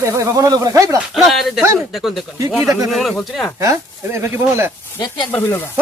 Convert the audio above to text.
এবার বনালো না খাই বড়া। আরে দেখুন দেখুন দেখুন। কি দেখলেন? মনে বলছি না। হ্যাঁ, এবার কি বলে? দেখতে একবার হইলো না।